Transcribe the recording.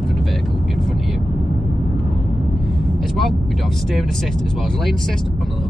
From the vehicle in front of you. As well, we do have steering assist as well as lane assist on the little